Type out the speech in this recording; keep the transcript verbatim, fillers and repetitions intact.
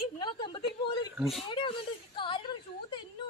നിങ്ങളെ ചെമ്പത്തി പോലെ പേടിയാവുന്നുണ്ട്. കാര്യം ഷൂ തെന്നു.